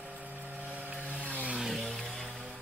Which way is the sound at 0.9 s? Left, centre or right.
Right.